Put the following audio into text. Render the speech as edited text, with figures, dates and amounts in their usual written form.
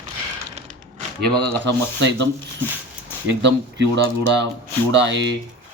हे बघा कसा मस्त एकदम एकदम चिवडा बिवडा चिवडा आहे.